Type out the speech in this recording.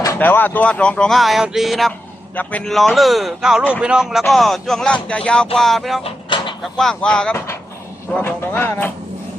แต่ว่าตัว225 LC นะครับจะเป็น roller 9ลูกพี่น้อง แล้วก็ช่วงล่างจะยาวกว่าพี่น้อง จะกว้างกว่าครับ ตัว225นะครับ